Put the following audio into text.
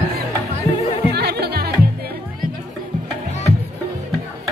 Aduh, kaget ya.